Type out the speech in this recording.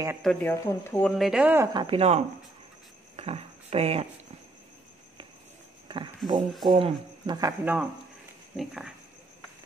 8 ตัวเดียวทนๆ เลยเด้อค่ะพี่น้อง ค่ะ 8 ค่ะ วงกลมนะคะพี่น้อง นี่ค่ะ